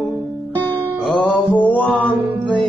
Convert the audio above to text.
Of one thing.